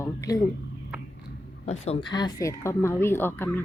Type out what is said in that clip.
2 ครึ่ง พอส่งข้าวเสร็จก็มาวิ่งออกกำลัง